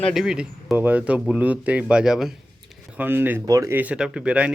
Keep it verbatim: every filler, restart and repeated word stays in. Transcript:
না ডিভিডি আপাতত ব্লুটুথেই বাজাবে। এখন বড় এই সেট আপটি বেরায়নি।